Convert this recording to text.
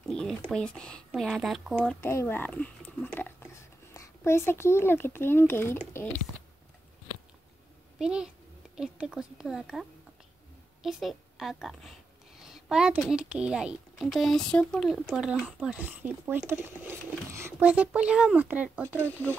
Y después voy a dar corte y voy a mostrar. Pues aquí lo que tienen que ir es, ¿ven este cosito de acá? Okay. Ese acá. Van a tener que ir ahí. Entonces yo por supuesto, pues después les voy a mostrar otro truco.